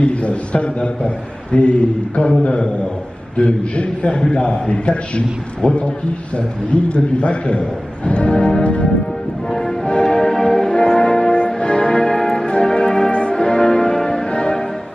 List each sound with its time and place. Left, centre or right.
0.0 s a man's voice: left
9.5 s music: centre
12.4 s music: left
13.1 s change ringing: left